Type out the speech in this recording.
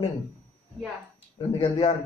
Min. Ya. Ganti-gantian.